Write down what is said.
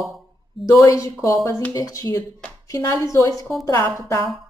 Dois de copas invertido. Finalizou esse contrato, tá?